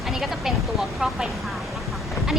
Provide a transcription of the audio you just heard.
อันนี้ก็จะเป็นตัวครอบไฟท้ายนะคะ อันนี้